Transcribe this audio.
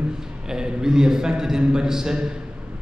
It really affected him, but he said,